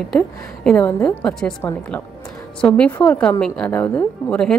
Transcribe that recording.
இதை வந்து பர்ச்சேஸ் பண்ணிக்கலாம். So before coming, அதாவது ஒரு ஹெல்த்